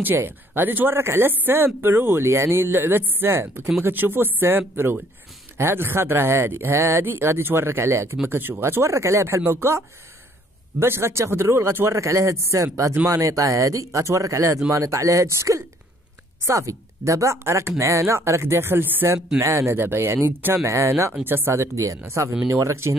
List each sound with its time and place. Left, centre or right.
0.0 s speech: right
19.4 s speech: right
20.6 s speech: right
21.3 s speech: right
21.5 s speech: right